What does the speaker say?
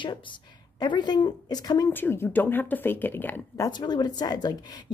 Everything is coming to you. You don't have to fake it again. That's really what it said. Like,